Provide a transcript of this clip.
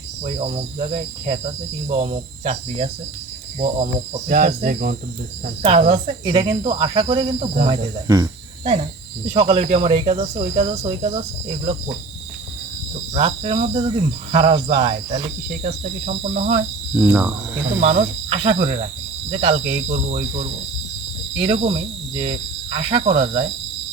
ওই অমুক জায়গায় ক্ষেত আছে কিংবা অমুক চাকরি আছে বা অমুক অফিস আছে, যার যে গন্তব্যস্থান কাজ আছে, এটা কিন্তু আশা করে কিন্তু ঘুমাইতে যায়, তাই না? সকালে উঠে আমার এই কাজ আছে, ওই কাজ আছে, ওই কাজ আছে, এগুলো করব। তো রাত্রের মধ্যে যদি মারা যায় তাহলে কি সেই কাজটা কি সম্পন্ন হয়? না। কিন্তু মানুষ আশা করে রাখে যে কালকে এই করব, ওই করব। এরকমই যে আশা করা যায়।